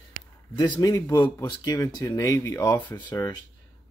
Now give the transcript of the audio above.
This mini book was given to Navy officers.